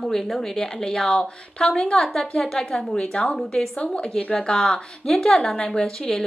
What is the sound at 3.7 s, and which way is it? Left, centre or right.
A woman's voice, left.